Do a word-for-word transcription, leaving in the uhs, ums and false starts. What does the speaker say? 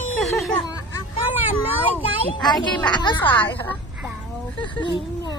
Đó là nơi đấy. À, khi mà ăn hết xoài hả?